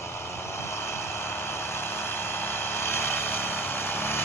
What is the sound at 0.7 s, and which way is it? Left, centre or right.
Vehicle, left.